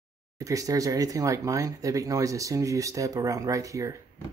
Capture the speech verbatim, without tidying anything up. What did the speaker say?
If your stairs are anything like mine, they make noise as soon as you step around right here.